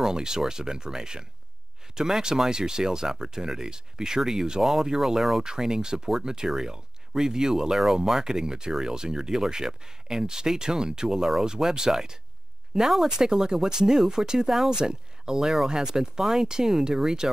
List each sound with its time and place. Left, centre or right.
0.0 s speech: centre
5.4 s speech: centre
13.3 s speech: centre